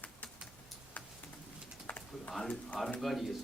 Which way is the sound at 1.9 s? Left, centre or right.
Left.